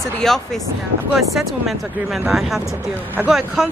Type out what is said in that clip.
To the office now. I've got a settlement agreement that I have to do. I got a